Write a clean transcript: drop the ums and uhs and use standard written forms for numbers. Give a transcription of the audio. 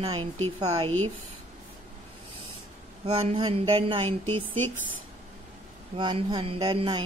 95, 196, 109.